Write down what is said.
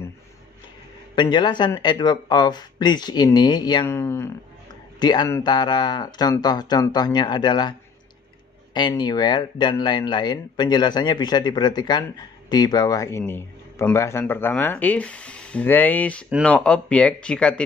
Penjelasan adverb of place ini yang diantara contoh-contohnya adalah anywhere dan lain-lain. Penjelasannya bisa diperhatikan di bawah ini. Pembahasan pertama, if there is no object, jika